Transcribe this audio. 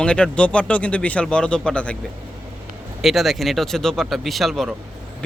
এবং এটার দোপাট্টাও কিন্তু বিশাল বড় দোপাট্টা থাকবে। এটা দেখেন, এটা হচ্ছে দোপাট্টা বিশাল বড়।